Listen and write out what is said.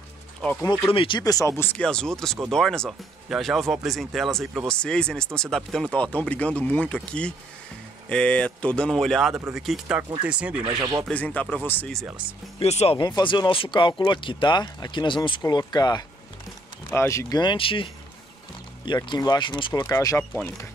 Ó, como eu prometi, pessoal, busquei as outras codornas, ó. Já já eu vou apresentar elas aí pra vocês. Eles estão se adaptando, ó, estão brigando muito aqui. Tô dando uma olhada pra ver o que que tá acontecendo aí, mas já vou apresentar pra vocês elas. Pessoal, vamos fazer o nosso cálculo aqui, tá? Aqui nós vamos colocar a gigante e aqui embaixo vamos colocar a japônica.